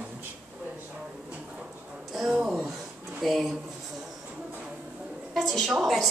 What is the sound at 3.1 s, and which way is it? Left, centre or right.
Speech, centre.